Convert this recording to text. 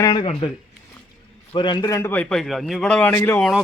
അങ്ങനെയാണ് കണ്ടത്. ഇപ്പോൾ രണ്ട് രണ്ട് പൈപ്പായിക്കില്ല. ഇനി ഇവിടെ വേണമെങ്കിൽ ഓൺ.